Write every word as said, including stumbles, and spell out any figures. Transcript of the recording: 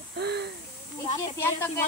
Y si es cierto que